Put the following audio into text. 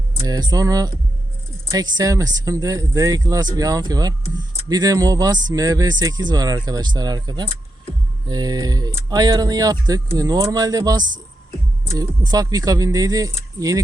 Sonra pek sevmesem de D-Class bir amfi var. Bir de Mobas MB8 var arkadaşlar arkada. Ayarını yaptık. Normalde bas ufak bir kabindeydi. Yeni